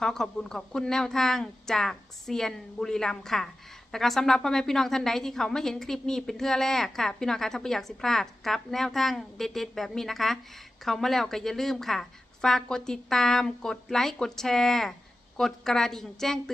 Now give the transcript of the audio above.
ขอขอบบุญขอบคุณแนวทางจากเซียนบุรีรัมย์ค่ะ แล้วก็สำหรับพ่อแม่พี่น้องท่านใดที่เขามาเห็นคลิปนี้เป็นเทื่อแรกค่ะ พี่น้องคะถ้าไม่อยากสิพลาดกับแนวทางเด็ดๆ แบบนี้นะคะ เขามาแล้วก็อย่าลืมค่ะ ฝากกดติดตาม กดไลค์ กดแชร์ กดกระดิ่งแจ้งเตือน